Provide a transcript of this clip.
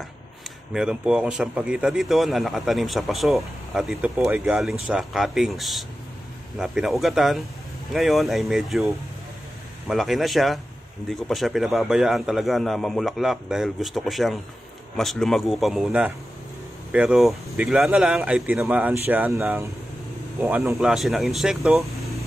Meron po akong sampagita dito na nakatanim sa paso at ito po ay galing sa cuttings na pinaugatan. Ngayon ay medyo malaki na siya. Hindi ko pa siya pinababayaan talaga na mamulaklak dahil gusto ko siyang mas lumago pa muna. Pero bigla na lang ay tinamaan siya ng kung anong klase ng insekto.